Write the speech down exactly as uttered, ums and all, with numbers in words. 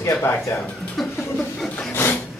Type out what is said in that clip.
Get back down.